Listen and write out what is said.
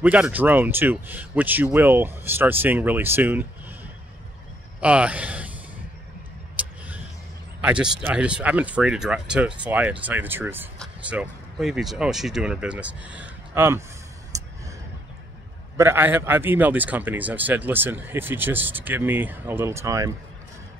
We got a drone too, which you will start seeing really soon. I'm afraid to fly it, to tell you the truth. So, oh, she's doing her business. But I've emailed these companies. I've said, listen, if you just give me a little time,